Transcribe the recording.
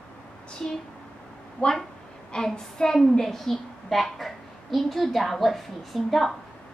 2, 1, and send the hip back into downward facing dog.